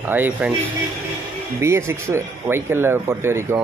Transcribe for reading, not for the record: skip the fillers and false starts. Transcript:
Hi friends, BS6 வெஹிக்கிளில் பொறுத்த வரைக்கும்.